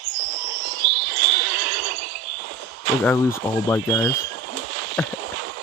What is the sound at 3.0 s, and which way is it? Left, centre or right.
Speech, centre.